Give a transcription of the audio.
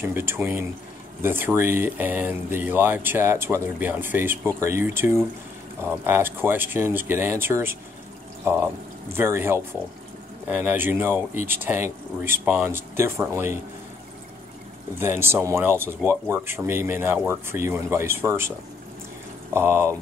Between the three and the live chats, whether it be on Facebook or YouTube, ask questions, get answers, very helpful. And as you know, each tank responds differently than someone else's. What works for me may not work for you, and vice versa.